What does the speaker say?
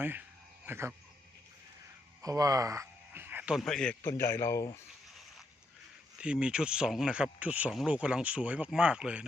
นะครับ เพราะว่า ต้นพระเอกต้นใหญ่เรา ที่มีชุดสองนะครับ ชุดสองลูกกำลังสวยมากๆเลย